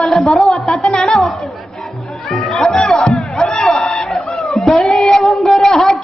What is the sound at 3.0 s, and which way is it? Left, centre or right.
Crowd, left.